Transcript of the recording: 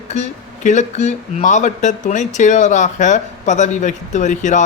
கிழக்கு மாவட்ட துணைச் செயலாளராக பதவி வகித்து வருகிறார்.